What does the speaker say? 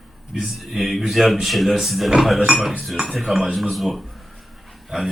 Biz güzel bir şeyler sizlerle paylaşmak istiyoruz. Tek amacımız bu. Yani.